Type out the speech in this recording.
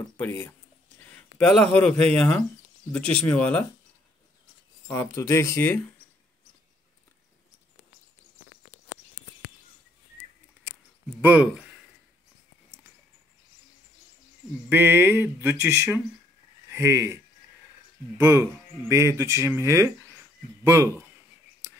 पढ़िए। पहला हरूफ है यहाँ दुचश्मी वाला, आप तो देखिए ब, बे दुचश्म हे, ब, बे दुचश्म हे, ब।